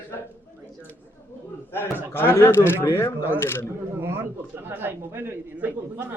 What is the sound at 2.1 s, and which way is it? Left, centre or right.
Speech, left.